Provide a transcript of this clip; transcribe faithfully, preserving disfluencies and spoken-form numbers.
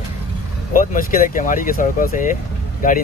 बहुत मुश्किल है केमाड़ी की सड़कों से गाड़ी।